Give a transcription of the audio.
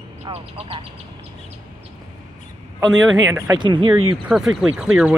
Oh, okay. On the other hand, I can hear you perfectly clear.